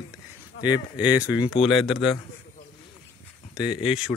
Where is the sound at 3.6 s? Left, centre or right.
Centre.